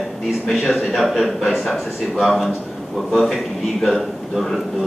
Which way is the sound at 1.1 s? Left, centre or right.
Centre.